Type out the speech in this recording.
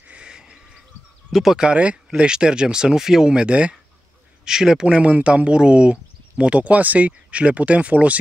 După care le ștergem să nu fie umede și le punem în tamburul motocoasei și le putem folosi.